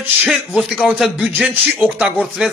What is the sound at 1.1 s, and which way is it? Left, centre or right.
Speech, centre.